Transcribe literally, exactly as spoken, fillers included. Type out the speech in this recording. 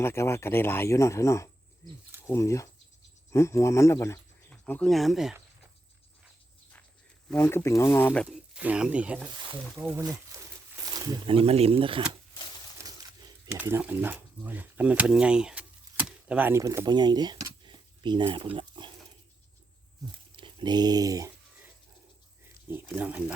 แล้วก็ว่าก็ได้หลายอยู่เนาะเธอเนาะ คุ้มอยู่ หึหัวมันแล้วบ่นะเอาก็งามแต่ บ่มันก็เป็นงอๆแบบงามดีฮะ โอ้โตมันนี่ อันนี้มะลิมเด้อค่ะ พี่พี่น้องอันเนาะ ถ้ามันเพิ่นใหญ่ แต่ว่าอันนี้เพิ่นกับบ่ใหญ่เด้ ปีหน้าเพิ่นละ เด้ นี่พี่น้องเห็นบ่